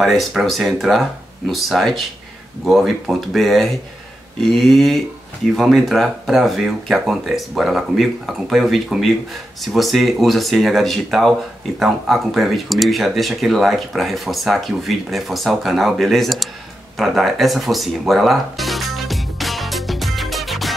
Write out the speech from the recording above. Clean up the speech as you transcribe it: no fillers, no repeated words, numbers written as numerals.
Aparece para você entrar no site gov.br e vamos entrar para ver o que acontece. Bora lá comigo? Acompanha o vídeo comigo. Se você usa CNH digital, então acompanha o vídeo comigo, já deixa aquele like para reforçar aqui o vídeo, para reforçar o canal, beleza? Para dar essa forcinha. Bora lá?